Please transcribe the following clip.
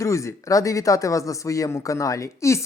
Друзі, радий вітати вас на своєму каналі. І